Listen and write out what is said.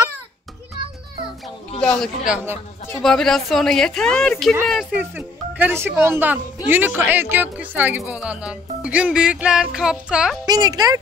Külahlı külahlı. Tuba biraz sonra yeter kimler silsin. Karışık ondan. Unicorn, evet, gökkuşağı gibi olandan. Bugün büyükler kapta, minikler.